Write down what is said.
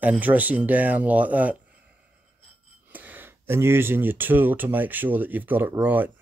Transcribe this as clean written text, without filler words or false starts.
And dressing down like that, and using your tool to make sure that you've got it right.